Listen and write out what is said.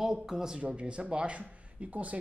Alcance de audiência baixo e,